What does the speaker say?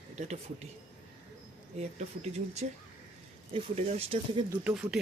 এটা একটা ফুটি, এই একটা ফুটি ঝুলছে। এই ফুটে গাছটা থেকে দুটো ফুটি।